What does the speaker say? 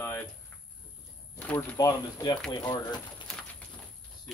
Towards the bottom is definitely harder.